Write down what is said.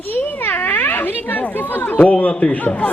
Повна тиша.